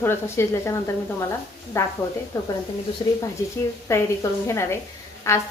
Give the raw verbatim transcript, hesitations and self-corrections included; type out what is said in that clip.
थोडंसं शिजल्याच्या नंतर मी तुम्हाला दाखवते. तोपर्यंत मी दुसरी भाजीची तयारी करून घेणार आहे आज.